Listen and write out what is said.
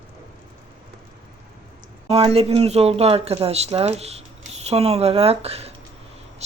Muhallebimiz oldu arkadaşlar. Son olarak.